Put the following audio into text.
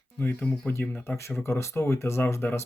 Ну і тому подібне. Так що використовуйте завжди.